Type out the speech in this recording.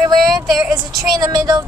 Everywhere there is a tree in the middle of